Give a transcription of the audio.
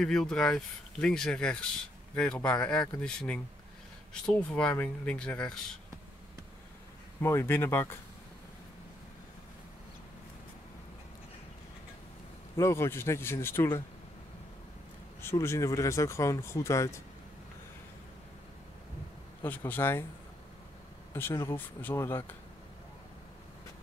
Wieldrijf, links en rechts regelbare airconditioning, stoelverwarming links en rechts. Mooie binnenbak. Logootjes netjes in de stoelen. Stoelen zien er voor de rest ook gewoon goed uit. Zoals ik al zei, een sunroof, een zonnedak.